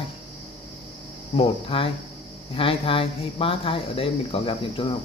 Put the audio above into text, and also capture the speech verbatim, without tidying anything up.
Một thai, hai thai hay ba thai. Ở đây mình có gặp những trường hợp.